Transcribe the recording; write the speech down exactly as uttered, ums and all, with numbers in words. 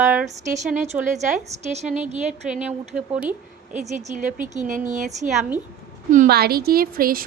আর স্টেশনে চলে যাই, স্টেশনে গিয়ে ট্রেনে উঠে পড়ি। এই যে জিলেপি কিনে নিয়েছি আমি। বাড়ি গিয়ে ফ্রেশ।